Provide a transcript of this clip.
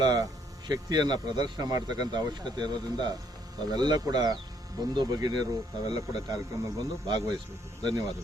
ಶಕ್ತಿಯನ್ನು ಪ್ರದರ್ಶನ ಮಾಡ್ತಕ್ಕಂಥ ಅವಶ್ಯಕತೆ ಇರೋದ್ರಿಂದ ತಾವೆಲ್ಲ ಕೂಡ ಬಂಧು ಭಗಿನಿಯರು ತಾವೆಲ್ಲ ಕೂಡ ಕಾರ್ಯಕ್ರಮದಲ್ಲಿ ಬಂದು ಭಾಗವಹಿಸಬೇಕು. ಧನ್ಯವಾದಗಳು.